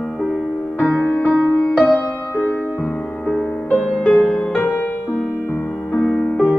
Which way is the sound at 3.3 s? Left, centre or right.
Left.